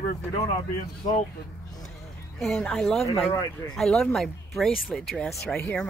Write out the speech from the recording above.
If you don't, I'll be insulted. And I love my bracelet dress right here.